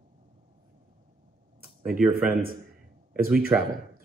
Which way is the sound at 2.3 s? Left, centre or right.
Right.